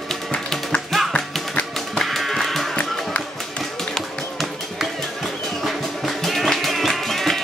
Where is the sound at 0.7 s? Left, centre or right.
Left.